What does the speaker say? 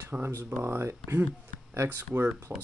times by x squared plus